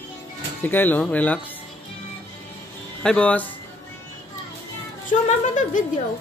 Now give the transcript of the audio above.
Si Kyle, oh, relax. Hi, boss. Show Mama the video.